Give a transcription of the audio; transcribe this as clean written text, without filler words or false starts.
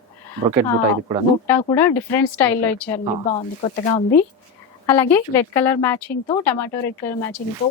Brocade బూటా ఇది కూడా. బుట్టా కూడా డిఫరెంట్ స్టైల్లో ఇచ్చారండి, బాగుంది, కొత్తగా ఉంది. అలాగే red colour matching తో, tomato red colour matching తో.